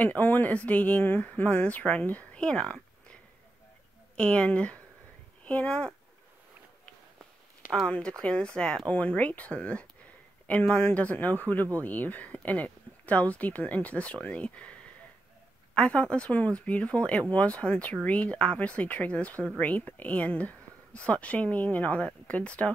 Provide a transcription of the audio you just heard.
And Owen is dating Mana's friend, Hannah. And Hannah declares that Owen raped her, and Mana doesn't know who to believe, and it delves deeper into the story. I thought this one was beautiful. It was hard to read, obviously triggers for rape and slut shaming and all that good stuff.